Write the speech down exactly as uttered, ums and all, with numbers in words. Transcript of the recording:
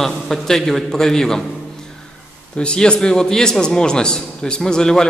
Подтягивать провиром. То есть если вот есть возможность, то есть мы заливали.